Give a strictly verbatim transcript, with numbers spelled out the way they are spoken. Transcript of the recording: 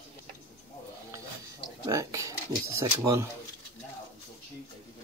Back, here's the second one.